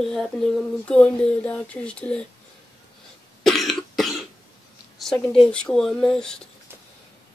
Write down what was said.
Happening. I'm going to the doctor's today. Second day of school I missed.